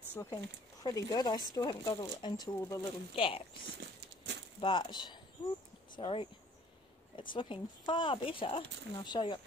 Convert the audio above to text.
It's looking pretty good. I still haven't got into all the little gaps, but, sorry, it's looking far better, and I'll show you up.